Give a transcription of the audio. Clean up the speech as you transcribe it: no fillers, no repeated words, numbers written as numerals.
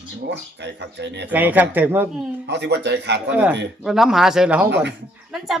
โอ้ไก่คักไก่เนี่ย ไกลคักถึงว่า เฮาสิว่าใจขาดก่อน เออ ติ ว่าน้ำหาใส่ละเฮาก่อน มันจำ